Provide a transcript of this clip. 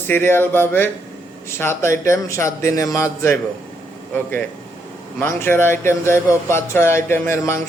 সিরিয়ালভাবে 7 item 7 দিনে মাছ যাইব। ওকে, মাংসের আইটেম যাইব 5-6 আইটেমের মাংস।